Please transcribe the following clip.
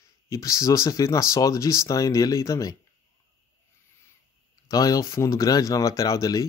E precisou ser feito na solda de estanho nele aí também. Então aí é um fundo grande na lateral dele aí.